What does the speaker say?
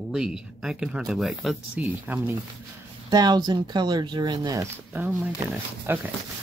I can hardly wait. Let's see how many thousand colors are in this. Oh my goodness. Okay.